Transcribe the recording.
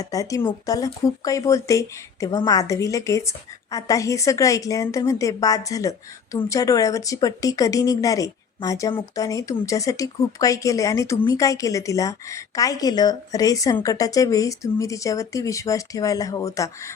आता ती मुक्ताला खूप काही बोलते तेव्हा माधवी लगेच आता हे सगळं ऐकल्यानंतर म्हणते, बाद झालं, तुमच्या डोळ्यावरची पट्टी कधी निघणार आहे? माझ्या मुक्ताने तुमच्यासाठी खूप काही केलं आणि तुम्ही काय केलं तिला? काय केलं? अरे, संकटाच्या वेळीच तुम्ही तिच्यावरती विश्वास ठेवायला हवा होता.